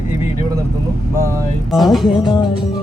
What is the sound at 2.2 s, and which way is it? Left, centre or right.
Music, centre.